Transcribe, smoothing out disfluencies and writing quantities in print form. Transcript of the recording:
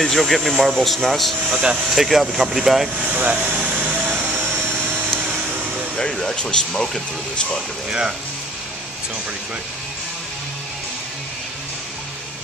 Please go get me Marlboro Snus. Okay. Take it out of the company bag. Okay. Yeah, you're actually smoking through this fucking thing. Yeah. It's going pretty quick.